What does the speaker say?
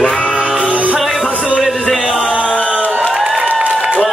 와, 사랑의 박수 보내주세요.